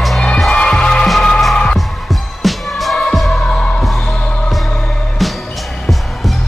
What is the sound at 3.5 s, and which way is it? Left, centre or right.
Music, centre.